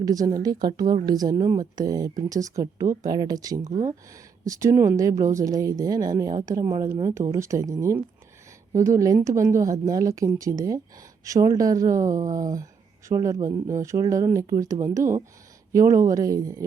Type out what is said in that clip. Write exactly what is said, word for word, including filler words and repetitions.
ಡಿಸೈನಲ್ಲಿ cut work design ಮತ್ತು princess ಕಟ್ಟು, ಪ್ಯಾಡ touching ಇಷ್ಟೂ ಒಂದೇ ಬ್ಲೌಸಲ್ಲೇ ಇದೆ. ನಾನು ಯಾವ ಥರ ಮಾಡೋದನ್ನು ತೋರಿಸ್ತಾ ಇದ್ದೀನಿ. ಇದು ಲೆಂತ್ ಬಂದು ಹದಿನಾಲ್ಕು ಇಂಚಿದೆ. ಶೋಲ್ಡರ್ ಶೋಲ್ಡರ್ ಬಂದು shoulder neck width ಬಂದು ಏಳುವರೆ ಇದೆ.